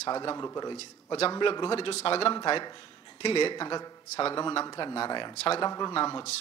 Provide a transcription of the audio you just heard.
ଶାଳଗ୍ରାମ ରୂପରେ ରହିଛି। ଅଜାମିଳ ଗୃହରେ ଯେଉଁ ଶାଳଗ୍ରାମ ଥିଲେ, ତାଙ୍କ ଶାଳଗ୍ରାମ ନାମ ଥିଲା ନାରାୟଣ। ଶାଳଗ୍ରାମଙ୍କର ନାମ ଅଛି।